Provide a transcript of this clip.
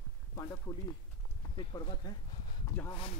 पांडवखोली एक पर्वत है जहां हम।